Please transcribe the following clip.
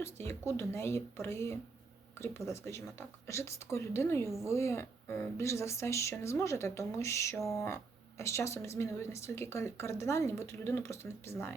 Яку до неї прикріпили, скажімо так. Жити з такою людиною ви більш за все, що не зможете, тому що з часом зміни будуть настільки кардинальні, ви ту людину просто не впізнаєте.